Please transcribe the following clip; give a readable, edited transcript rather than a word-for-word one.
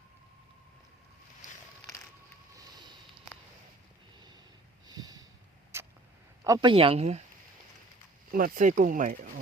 เอาไปหยังหือ มัดใส่กรงไม้